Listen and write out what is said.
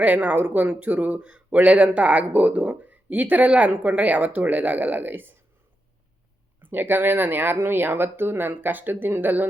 ಏನೋ ಅವ್ರಿಗೊಂಚೂರು ಒಳ್ಳೇದಂತ ಆಗ್ಬೋದು. ಈ ಥರ ಎಲ್ಲ ಅಂದ್ಕೊಂಡ್ರೆ ಯಾವತ್ತೂ ಒಳ್ಳೇದಾಗಲ್ಲ ಗೈಸ್. ಯಾಕಂದರೆ ನಾನು ಯಾರನ್ನೂ ಯಾವತ್ತೂ ನನ್ನ ಕಷ್ಟದಿಂದಲೂ.